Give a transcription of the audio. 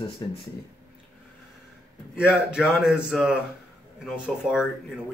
Consistency. Yeah, John is, so far,